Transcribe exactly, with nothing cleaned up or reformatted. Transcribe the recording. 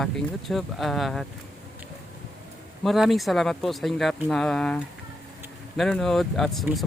Aking YouTube at maraming salamat po sa inyong lahat na nanonood at sumusuporta.